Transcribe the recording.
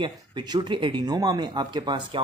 है, pituitary adenoma में आपके पास क्या